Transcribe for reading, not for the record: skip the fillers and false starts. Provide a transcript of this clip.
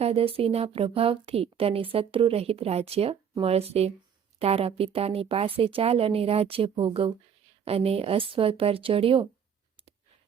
એકાદશીના પ્રભાવથી તને શત્રુરહિત રાજ્ય મળશે. તારા પિતાની પાસે ચાલ અને રાજ્ય ભોગવ. અને અશ્વ પર ચડ્યો.